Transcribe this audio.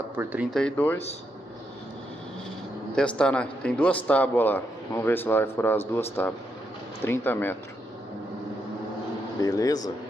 Por 32. Testar, né? Tem duas tábuas lá. Vamos ver se ela vai furar as duas tábuas. 30 metros. Beleza?